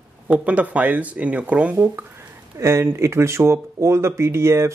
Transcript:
Open the files in your Chromebook and it will show up all the PDFs.